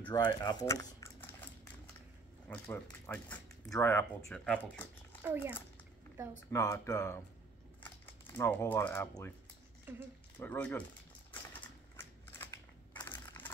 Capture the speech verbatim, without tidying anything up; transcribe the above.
Dry apples. That's what I dry apple chip apple chips. Oh yeah, those. Not uh, not a whole lot of appley, Mm-hmm. but really good.